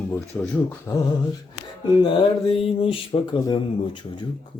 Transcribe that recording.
Bu çocuklar? Neredeymiş bakalım bu çocuklar?